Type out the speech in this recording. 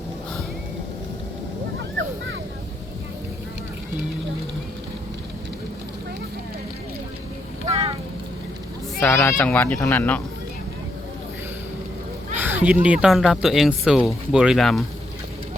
ศาลาจังหวัดอยู่ทางนั้นเนาะ ยินดีต้อนรับตัวเองสู่บุรีรัมย์